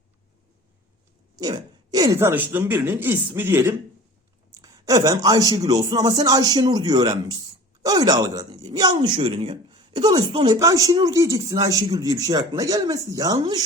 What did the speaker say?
Değil mi? Yeni tanıştığın birinin ismi diyelim efendim Ayşegül olsun ama sen Ayşenur diye öğrenmişsin. Öyle algıladın diyelim. Yanlış öğreniyorsun. Dolayısıyla onu hep Ayşenur diyeceksin. Ayşegül diye bir şey aklına gelmez. Yanlış.